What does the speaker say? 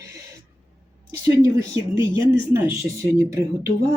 Сьогодні вихідний, я не знаю, що сьогодні приготувати.